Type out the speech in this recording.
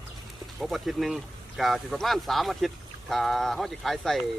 กบอาทิตย์หนึ่งก็สิประมาณ3อาทิตย์ถ้าเขาจะขายใส่